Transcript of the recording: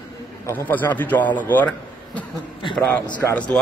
Nós vamos fazer uma videoaula agora para os caras do